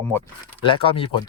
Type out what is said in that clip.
หมด และก็มีผล